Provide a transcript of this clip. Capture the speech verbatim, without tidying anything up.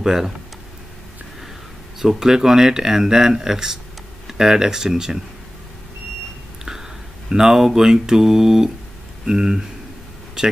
Opera. So click on it and then ex add extension. Now going to mm, check.